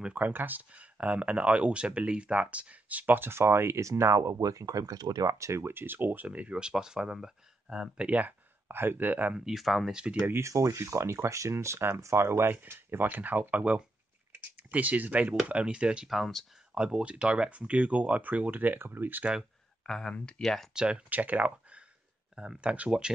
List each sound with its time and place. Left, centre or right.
0.0 s speech: right
5.5 s speech: right; by 8.1 s centre
8.1 s speech: right
9.4 s speech: centre
10.4 s speech: right
13.0 s speech: right
16.1 s speech: centre
16.7 s speech: centre; by 19.2 s right
19.9 s speech: centre
20.2 s speech: centre
20.4 s speech: centre
20.7 s speech: centre
21.1 s speech: right